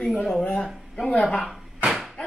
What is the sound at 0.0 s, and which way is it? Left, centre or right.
Speech, centre.